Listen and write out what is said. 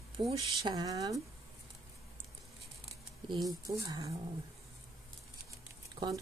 Puxar e empurrar, ó. Quando